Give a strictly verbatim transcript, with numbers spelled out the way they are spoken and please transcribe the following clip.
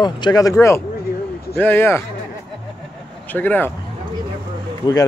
Check out the grill. Yeah, yeah. Check it out. We got.